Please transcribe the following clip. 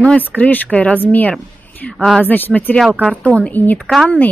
С крышкой размер, значит, материал картон и нетканный.